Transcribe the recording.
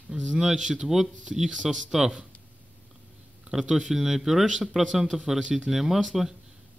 Значит, вот их состав. Картофельное пюре 60%, растительное масло.